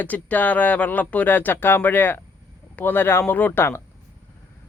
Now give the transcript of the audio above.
ചിറ്റാറ്, വെള്ളപ്പൂര്, ചക്കാമ്പുഴ പോകുന്ന രാമ റൂട്ടാണ്.